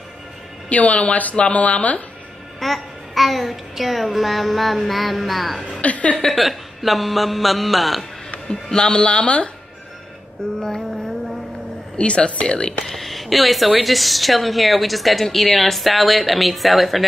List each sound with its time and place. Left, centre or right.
0.7 s speech: left
2.6 s a woman's voice: centre
5.8 s speech: left
6.3 s a woman's voice: centre
8.5 s speech: left
9.0 s speech: left
10.6 s music: centre
12.0 s speech: left
12.8 s a woman's voice: centre